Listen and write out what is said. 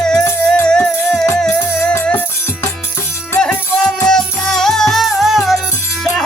এই।